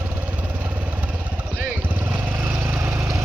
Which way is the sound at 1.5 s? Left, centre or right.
Right.